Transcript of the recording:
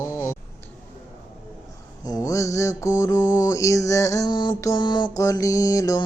واذكروا إذ أنتم قليل.